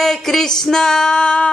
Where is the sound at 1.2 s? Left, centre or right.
Left.